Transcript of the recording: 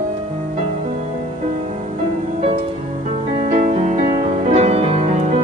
(no speech)